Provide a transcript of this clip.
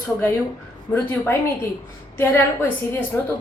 ગાયું મૃત્યુ પામી હતી, ત્યારે આ લોકોએ સિરિયસ નહોતું.